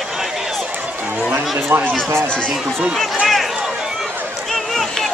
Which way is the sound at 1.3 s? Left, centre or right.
Right.